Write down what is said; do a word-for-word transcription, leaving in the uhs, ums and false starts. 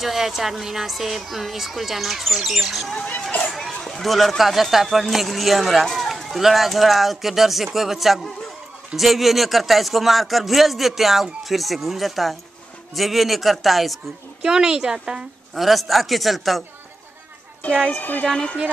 जो है चार महीना से स्कूल जाना छोड़ दिया है। दो लड़का जाता है पढ़ने के लिए हमरा, तो लड़ाई झगड़ा के डर से कोई बच्चा जेबे नहीं करता है, इसको मार कर भेज देते हैं, फिर से घूम जाता है, जेबे नहीं करता है स्कूल। क्यों नहीं जाता है? रास्ता के चलता। क्या स्कूल जाने के लिए?